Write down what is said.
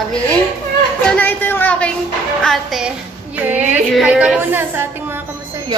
So na ito yung aking ate. Yes. Hi ka muna sa ating mga kamasay.